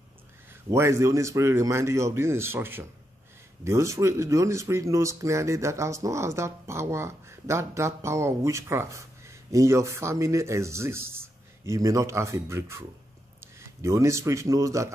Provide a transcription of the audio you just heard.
Why is the Holy Spirit reminding you of this instruction? The Holy Spirit knows clearly that as long as that power of witchcraft in your family exists, you may not have a breakthrough. The Holy Spirit knows that.